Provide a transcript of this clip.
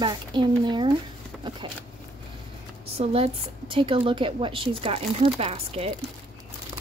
Back in there. Okay, so let's take a look at what she's got in her basket.